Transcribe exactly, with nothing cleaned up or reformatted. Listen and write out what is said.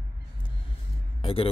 I got a